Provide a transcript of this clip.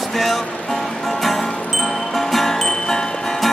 Still.